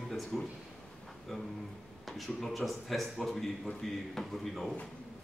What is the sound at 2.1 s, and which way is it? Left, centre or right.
A man's voice, centre.